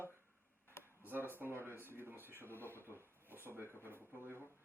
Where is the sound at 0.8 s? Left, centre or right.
Right.